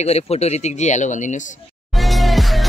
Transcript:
गरे photo. ऋतिकजी, hello भनिदिनुहोस्।